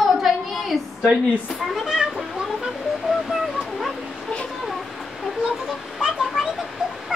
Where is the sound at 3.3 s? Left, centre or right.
Centre.